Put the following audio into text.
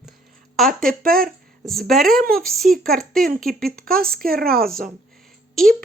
А тепер зберемо всі картинки підказки разом і